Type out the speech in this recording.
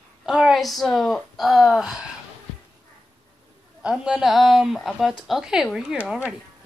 Alright, so, I'm gonna, about to, okay, we're here already.